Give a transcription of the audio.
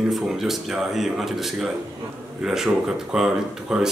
Uniform byose byahiye, ntacyo dusigaranye. Birashoboka.